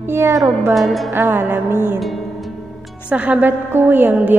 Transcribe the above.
Ya Rabbal Alamin. Sahabatku yang